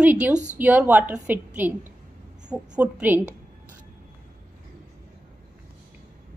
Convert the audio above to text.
Reduce your water footprint.